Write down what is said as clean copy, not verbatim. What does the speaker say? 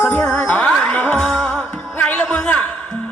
ก็พี่อา เอ้ย ไงละมึงอ่ะ